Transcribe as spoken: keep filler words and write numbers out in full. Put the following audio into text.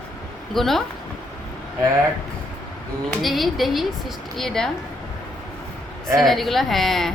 গুনো। এক, দুই। দেহি দেহি, ইয়েটা, সিনারিগুলো, হ্যাঁ।